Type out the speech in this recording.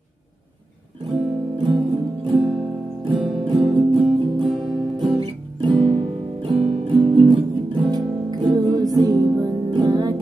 (no speech)